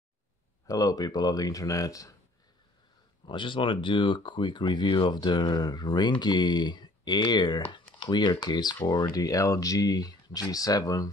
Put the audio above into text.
Hello people of the internet. I just want to do a quick review of the Ringke Air clear case for the LG G7.